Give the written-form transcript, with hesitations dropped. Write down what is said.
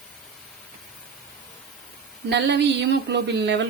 நல்லாவே haemoglobin level.